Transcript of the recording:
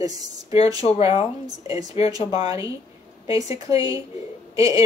The spiritual realms, a spiritual body, basically. It